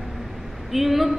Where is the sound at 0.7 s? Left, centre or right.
Centre.